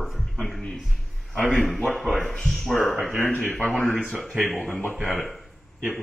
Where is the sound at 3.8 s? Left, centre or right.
Centre.